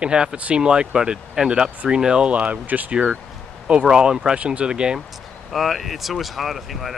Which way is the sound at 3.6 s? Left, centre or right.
Centre.